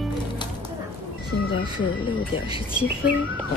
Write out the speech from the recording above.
现在是6点17分。